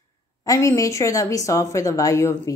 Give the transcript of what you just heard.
And we made sure that we solved for the value of v.